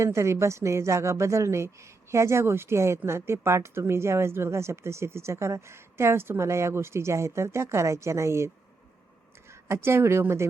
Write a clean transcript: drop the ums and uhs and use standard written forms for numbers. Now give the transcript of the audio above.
तरी बसणे, जागा बदलणे, ह्या ज्या गोष्टी आहेत ना, ते पाठ तुम्ही ज्यावेळेस दुर्गा सप्तशतीचं करा त्यावेळेस तुम्हाला या गोष्टी ज्या आहेत तर त्या करायच्या नाही आहेत. आजच्या व्हिडिओमध्ये.